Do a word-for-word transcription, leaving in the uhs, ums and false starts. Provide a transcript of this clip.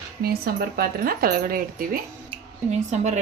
ಮೀನು ಸಾಂಬಾರು ಪಾತ್ರೆನ ಕೆಳಗಡೆ ಇಡ್ತೀವಿ. ಮೀನು ಸಾಂಬಾರು.